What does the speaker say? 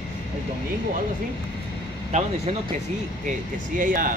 El domingo o algo así. Estaban diciendo que sí, que sí ella.